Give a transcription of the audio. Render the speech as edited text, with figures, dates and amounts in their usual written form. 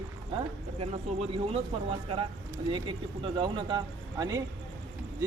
हां, तर त्यांना सोबत घेऊनच प्रवास करा, म्हणजे एक एकटे कुठं जाऊ नका. आणि जे